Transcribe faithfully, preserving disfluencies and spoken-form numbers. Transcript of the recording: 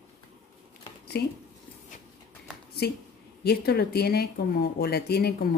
¿Sí? Sí. Y esto lo tiene como, o la tiene como